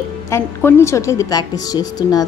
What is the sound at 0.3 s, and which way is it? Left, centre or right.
A woman's voice, centre.